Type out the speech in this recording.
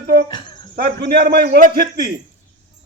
तो तार दुनियार माई ओळख हेती।